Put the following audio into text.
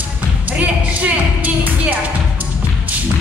Решение.